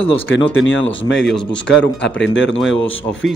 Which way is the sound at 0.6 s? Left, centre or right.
Left.